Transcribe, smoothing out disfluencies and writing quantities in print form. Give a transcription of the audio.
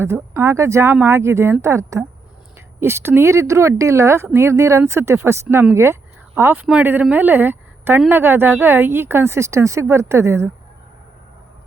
ಆಗ ಜಾಮ್ ಆಗಿದೆ ಅಂತ ಅರ್ಥ. ಇಷ್ಟು ನೀರಿದ್ದರೂ ಅಡ್ಡಿಲ್ಲ, ನೀರು ನೀರು ಅನಿಸುತ್ತೆ ಫಸ್ಟ್ ನಮಗೆ. ಆಫ್ ಮಾಡಿದ್ರ ಮೇಲೆ ತಣ್ಣಗಾದಾಗ ಈ ಕನ್ಸಿಸ್ಟೆನ್ಸಿಗೆ ಬರ್ತದೆ ಅದು.